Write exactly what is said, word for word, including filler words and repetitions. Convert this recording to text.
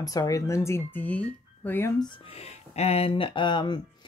I'm sorry, Lindsay D. Williams. And um,